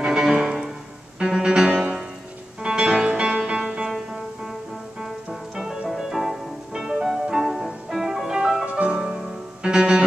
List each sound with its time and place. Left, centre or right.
0.0 s music: centre
5.6 s music: centre
8.6 s music: right
8.9 s music: centre